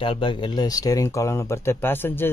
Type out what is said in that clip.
Bag ಎಲ್ಲ steering column ಬರುತ್ತೆ. Passenger.